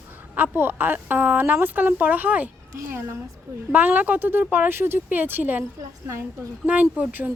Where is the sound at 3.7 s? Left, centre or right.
Right.